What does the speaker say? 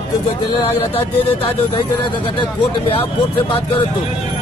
तो जो देने लायक रहता है दे देता है, जो नहीं देना तो कहते हैं कोर्ट में आप कोर्ट से बात करो। तो।